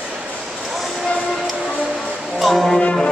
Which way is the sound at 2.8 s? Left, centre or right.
Centre.